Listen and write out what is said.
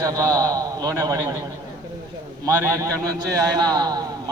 లోనే పడింది. మరి ఇక్కడ నుంచి ఆయన.